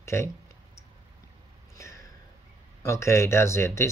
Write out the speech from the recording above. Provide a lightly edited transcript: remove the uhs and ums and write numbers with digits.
Okay, that's it.